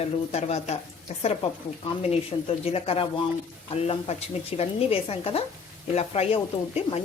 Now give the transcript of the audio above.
తర్వాత పెసరపప్పు కాంబినేషన్తో జీలకర్ర, వామ్, అల్లం, పచ్చిమిర్చి ఇవన్నీ వేసాం కదా. ఇలా ఫ్రై అవుతూ ఉంటే.